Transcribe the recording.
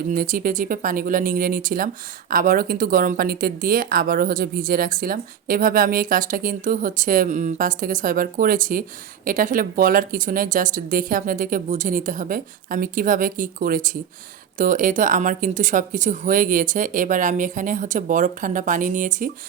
চিপে চিপে পানিগুলো নিংড়ে নিচ্ছিলাম। আবারও কিন্তু গরম পানিতে দিয়ে আবারও হচ্ছে ভিজে রাখছিলাম। এভাবে আমি এই কাজটা কিন্তু হচ্ছে 5 থেকে 6 বার করেছি। এটা আসলে বলার কিছু নেই, জাস্ট দেখে আপনাদেরকে বুঝে নিতে হবে আমি কিভাবে কি করেছি। তো এই তো আমার কিন্তু সব কিছু হয়ে গিয়েছে। এবার আমি এখানে হচ্ছে বরফ ঠান্ডা পানি নিয়েছি।